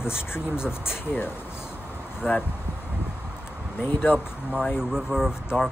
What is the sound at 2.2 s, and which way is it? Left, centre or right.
Speech, left.